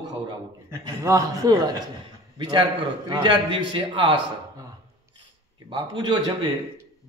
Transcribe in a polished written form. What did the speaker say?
ખવડાવું કે. વાહ, શું વાત છે. વિચાર કરો, ત્રીજા જ દિવસે આ અસર કે બાપુ જો જમે.